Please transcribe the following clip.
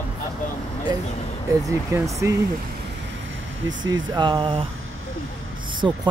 As you can see, this is so.